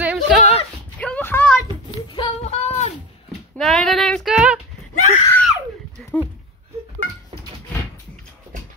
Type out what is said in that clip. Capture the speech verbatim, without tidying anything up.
Let him score. Come on! Come on! No, don't let him score. No!